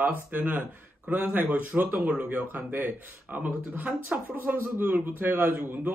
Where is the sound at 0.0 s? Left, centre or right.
Right.